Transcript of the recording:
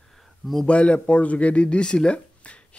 Mobile এপৰ যোগেদি দিছিলে।